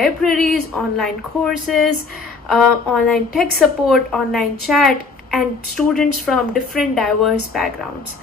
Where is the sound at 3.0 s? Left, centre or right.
Centre.